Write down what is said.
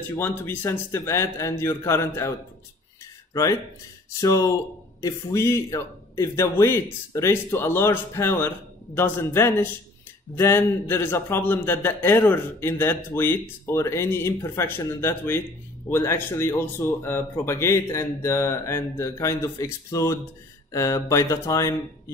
You want to be sensitive at and your current output, right? So if the weight raised to a large power doesn't vanish, then there is a problem that the error in that weight or any imperfection in that weight will actually also propagate and kind of explode by the time.